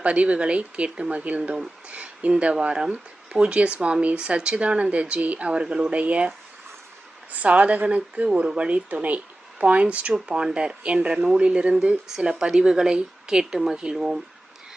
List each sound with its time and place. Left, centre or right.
0.0 s speech: right
7.3 s speech: right; by 14.2 s centre